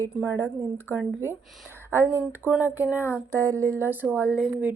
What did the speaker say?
Weight ಮಾಡೋಕೆ ನಿಂತ್ಕೊಂಡ್ವಿ. ಅಲ್ಲಿ ನಿಂತ್ಕೊಳಕ್ಕೇ ಆಗ್ತಾಯಿರಲಿಲ್ಲ. So ಅಲ್ಲೇನು.